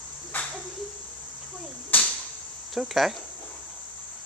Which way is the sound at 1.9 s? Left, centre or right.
Left.